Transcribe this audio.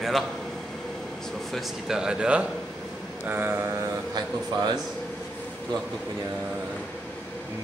Lah. So first kita ada Hyperfuzz. Tu aku punya.